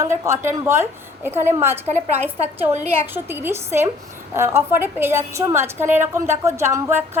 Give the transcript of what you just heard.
রঙের কটন বল, এখানে মাঝখানে প্রাইস থাকছে অনলি 130, সেম অফারে পেয়ে যাচ্ছ। মাঝখানে এরকম দেখো জাম্বো একখানা।